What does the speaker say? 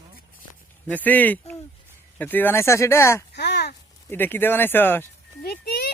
Messi, তুই বানাইছস এটা? হ্যাঁ। এটা কি দিয়ে বানাইছস? বিটি।